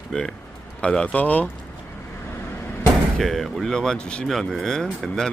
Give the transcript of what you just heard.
네, 닫아서 이렇게 올려만 주시면은 된다는.